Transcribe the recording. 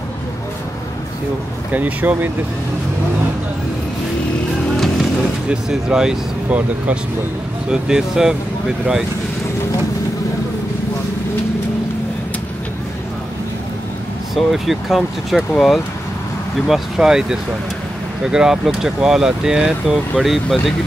So can you show me this? So this is rice for the customer. So they serve with rice. So if you come to Chakwal, you must try this one. तो अगर आप लोग चकवाल आते हैं तो बड़ी मज़े की।